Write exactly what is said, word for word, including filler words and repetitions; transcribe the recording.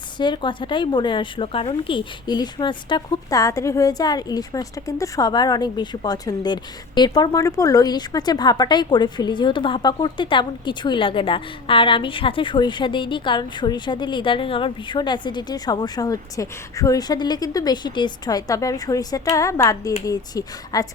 মাছের কথাটাই মনে আসলো, কারণ কি ইলিশ মাছটা খুব তাড়াতাড়ি হয়ে যায় আর ইলিশ মাছটা কিন্তু সবার অনেক বেশি পছন্দের। এরপর মনে পড়লো ইলিশ মাছের ভাপাটাই করে ফেলি, যেহেতু ভাপা করতে তেমন কিছুই লাগে না। আর আমি সাথে সরিষা দিইনি, কারণ সরিষা দিলে ইদানিং আমার ভীষণ অ্যাসিডিটির সমস্যা হচ্ছে। সরিষা দিলে কিন্তু বেশি টেস্ট হয়, তবে আমি সরিষাটা বাদ দিয়ে দিয়েছি। আজকে।